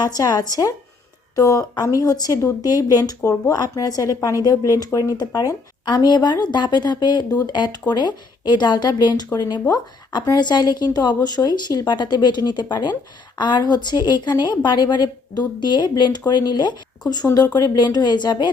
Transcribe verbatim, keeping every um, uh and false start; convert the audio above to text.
কাঁচা আছে। তো আমি হচ্ছে দুধ দিয়েই ব্লেন্ড করব, আপনারা চাইলে পানি দিয়েও ব্লেন্ড করে নিতে পারেন। আমি এবার ধাপে ধাপে দুধ অ্যাড করে এই ডালটা ব্লেন্ড করে নেব। আপনারা চাইলে কিন্তু অবশ্যই শিলপাটাতে বেটে নিতে পারেন। আর হচ্ছে এইখানে বারে বারে দুধ দিয়ে ব্লেন্ড করে নিলে খুব সুন্দর করে ব্লেন্ড হয়ে যাবে।